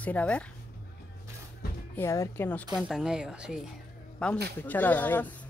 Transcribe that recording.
Ir a ver y a ver qué nos cuentan ellos. Sí. Vamos a escuchar a David.